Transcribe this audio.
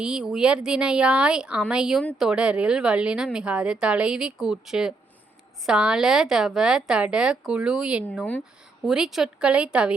உயர்திணையாய் அமையும் தொடரில் வல்லினம் மிகாது. தலைவி கூற்று. சால, தவ, தட, குழு என்னும் உரிச் சொற்களைத் தவிர.